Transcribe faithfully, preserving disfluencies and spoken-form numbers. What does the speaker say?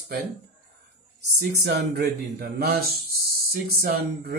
Pen, six hundred international, six hundred.